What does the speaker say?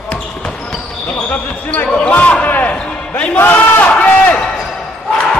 Dobrze, dobrze, trzymaj go, dobrze! Weź!